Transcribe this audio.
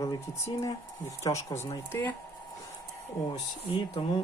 Великі ціни, їх тяжко знайти. Ось, і тому.